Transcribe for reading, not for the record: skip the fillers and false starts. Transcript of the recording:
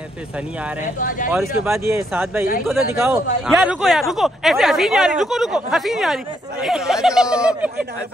फिर सनी आ रहे हैं और उसके बाद ये साद भाई, इनको तो दिखाओ। यार रुको यार रुको, ऐसे हंसी नहीं आ रही, रुको रुको, हंसी नहीं आ रही।